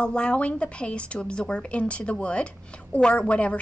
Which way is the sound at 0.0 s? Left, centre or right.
Centre.